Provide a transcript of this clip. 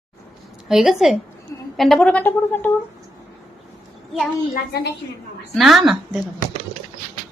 হয়ে গেছে? প্যান্টটা পরো, প্যান্টটা পরো, প্যান্টটা পরো। লজ্জা দেখেন। না না, দেখাবো।